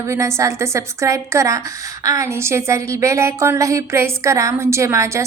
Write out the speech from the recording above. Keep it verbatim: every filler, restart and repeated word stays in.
नवीन असाल तर सबस्क्राईब करा आणि शेजारील बेल आयकॉनलाही प्रेस करा, म्हणजे माझ्या.